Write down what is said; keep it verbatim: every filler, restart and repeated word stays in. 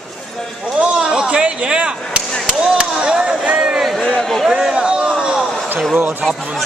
Okay, yeah. Trying to roll on top of him.